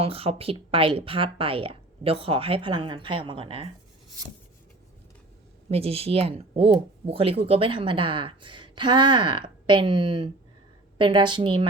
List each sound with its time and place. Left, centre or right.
0.0 s speech: right
5.7 s speech: right